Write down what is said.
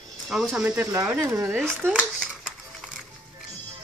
Vamos a meterlo ahora en uno de estos.